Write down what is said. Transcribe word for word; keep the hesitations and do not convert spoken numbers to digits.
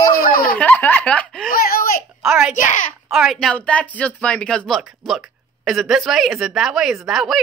Wait, oh wait. All right. Yeah. All right, now that's just fine because look, look. Is it this way? Is it that way? Is it that way?